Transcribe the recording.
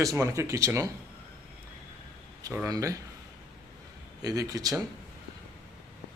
మనకి కిచెను చూడండి, ఇది కిచెన్.